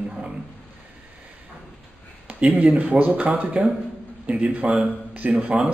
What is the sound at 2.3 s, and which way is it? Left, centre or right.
A man's voice, right.